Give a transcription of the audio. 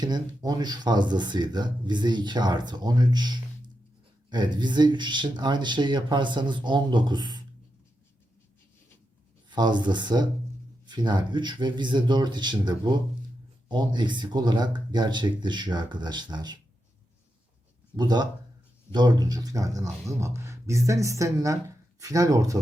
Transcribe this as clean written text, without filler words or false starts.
2'nin 13 fazlasıydı. Vize 2 artı 13. Evet, vize 3 için aynı şeyi yaparsanız 19 fazlası final 3 ve vize 4 için de bu 10 eksik olarak gerçekleşiyor arkadaşlar. Bu da 4. finalden aldığım not. Bizden istenilen final ortalaması.